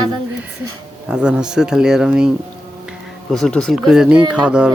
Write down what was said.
আজান হচ্ছে, তাহলে আর আমি গোসল টোসল করে নিই, খাওয়া দাওয়ার।